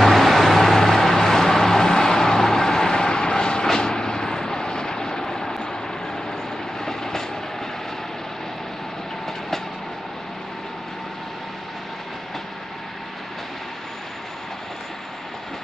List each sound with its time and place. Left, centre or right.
0.0 s vehicle: centre
6.8 s vehicle: centre